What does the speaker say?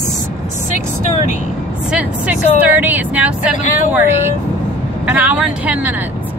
6:30. Since 6:30, it's now 7:40. An hour and 10 minutes.